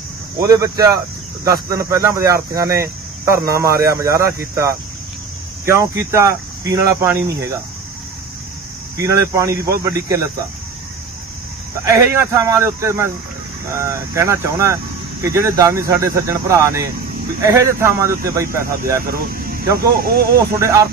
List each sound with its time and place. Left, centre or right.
0.4 s speech: centre
5.7 s speech: centre
8.9 s speech: centre
11.8 s speech: centre
19.0 s speech: right
20.3 s speech: centre